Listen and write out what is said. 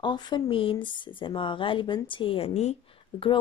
Often means، زعما غالبا تيعني.